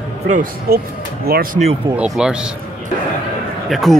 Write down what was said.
Proost. Op Lars Nieuwpoort. Op Lars. Ja, cool.